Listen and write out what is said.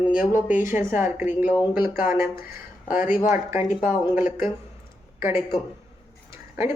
எவ்வளோ பேஷன்ஸாக இருக்கிறீங்களோ உங்களுக்கான ரிவார்ட் கண்டிப்பாக உங்களுக்கு கிடைக்கும். கண்டிப்பாக.